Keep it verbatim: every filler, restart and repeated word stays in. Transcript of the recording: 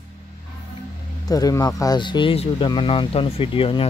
Terima kasih sudah menonton videonya.